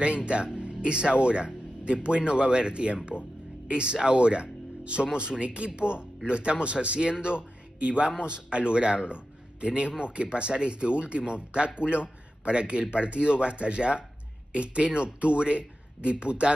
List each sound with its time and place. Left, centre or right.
0.0 s speech: right